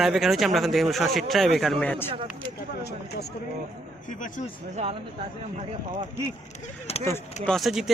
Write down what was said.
Tiebreaker হচ্ছে, আমরা এখন দেখব সরাসরি ট্রাইবেকার ম্যাচ। তো টসে জিতে।